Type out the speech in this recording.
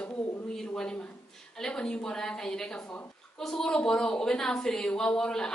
Jago olu yiriwali ma, ale kɔni bɔra ka yɛrɛ ka fɔ ko sukaro bɔrɔ o bɛna feere 6000 la.